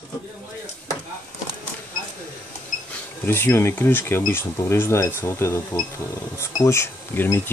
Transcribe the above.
При съеме крышки обычно повреждается вот этот вот скотч герметичный.